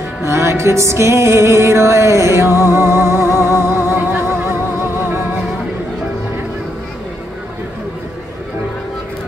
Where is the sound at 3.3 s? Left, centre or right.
Left.